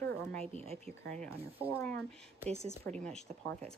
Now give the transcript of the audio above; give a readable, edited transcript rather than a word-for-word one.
Or maybe if you're carrying it on your forearm, this is pretty much the part that's